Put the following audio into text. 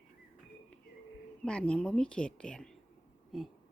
บ้านหยังบ่มีเขตแดน นี่